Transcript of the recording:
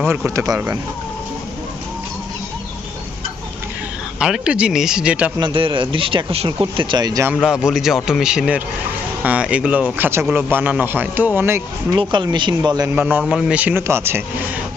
ব্যবহার করতে পারবেন। আরেকটা জিনিস যেটা আপনাদের দৃষ্টি আকর্ষণ করতে চাই, যে আমরা বলি যে অটো মেশিনের এগুলো খাঁচাগুলো বানানো হয়, তো অনেক লোকাল মেশিন বলেন বা নর্মাল মেশিনও তো আছে।